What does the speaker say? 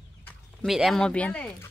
Miremos bien.